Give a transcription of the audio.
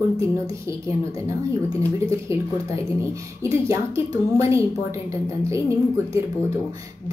ತಿನ್ನೋದು ಹೇಗೆ ಅನ್ನೋದನ್ನು ಇವತ್ತಿನ ವಿಡಿಯೋದಲ್ಲಿ ಹೇಳ್ಕೊಡ್ತಾ ಇದ್ದೀನಿ. ಇದು ಯಾಕೆ ತುಂಬಾ ಇಂಪಾರ್ಟೆಂಟ್ ಅಂತಂದರೆ ನಿಮ್ಗೆ ಗೊತ್ತಿರ್ಬೋದು.